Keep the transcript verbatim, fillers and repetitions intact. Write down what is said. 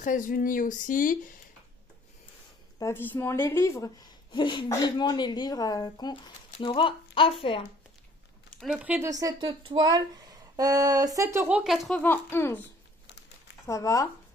Très uni aussi. Bah, vivement les livres. Vivement les livres euh, qu'on aura à faire. Le prix de cette toile, euh, sept euros quatre-vingt-onze. Ça va.